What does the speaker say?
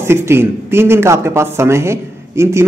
16, 3 दिन का आपके पास समय है। इन तीनों।